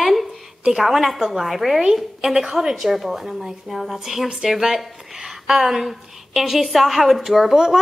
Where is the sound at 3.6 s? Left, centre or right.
Centre.